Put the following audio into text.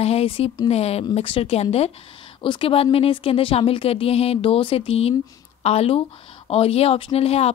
है इसी मिक्सचर के अंदर। उसके बाद मैंने इसके अंदर शामिल कर दिए हैं 2 से 3 आलू, और ये ऑप्शनल है, आप।